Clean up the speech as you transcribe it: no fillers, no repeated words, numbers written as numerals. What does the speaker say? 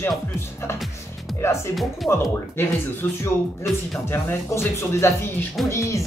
En plus. Et là, c'est beaucoup moins drôle. Les réseaux sociaux, le site internet, conception des affiches, goodies.